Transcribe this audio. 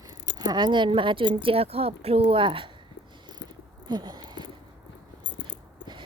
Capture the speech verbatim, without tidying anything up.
หาเงินมาจุนเจือครอบครัว